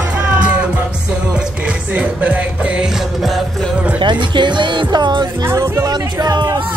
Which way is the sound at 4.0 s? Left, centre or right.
Right.